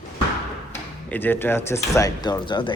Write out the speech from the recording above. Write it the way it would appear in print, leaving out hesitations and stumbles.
এই যে এটা হচ্ছে সাইড দরজা।